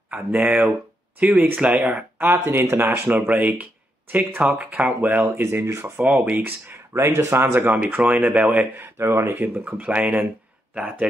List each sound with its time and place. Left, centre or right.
0.1 s speech: right
2.2 s speech: right
3.1 s speech: right
5.3 s speech: right
5.9 s speech: right
6.4 s speech: right
7.0 s speech: right
7.3 s speech: right
7.6 s speech: right
8.9 s speech: right
9.4 s speech: right